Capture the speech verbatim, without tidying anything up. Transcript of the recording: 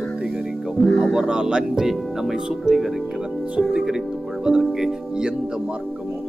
சுத்திகரிக்கும். அவரால் அன்றி நம்மை சுத்திகரிக்கிற சுத்திகரித்துக் கொள்வதற்கு எந்த மார்க்கமோ.